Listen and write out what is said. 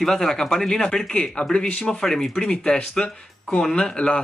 Attivate la campanellina perché a brevissimo faremo i primi test con la